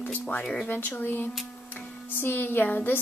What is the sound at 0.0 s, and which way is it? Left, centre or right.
A woman's voice, left.